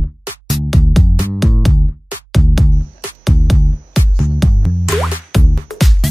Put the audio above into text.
(no speech)